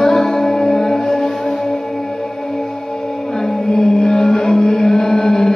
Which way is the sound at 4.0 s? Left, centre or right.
Left.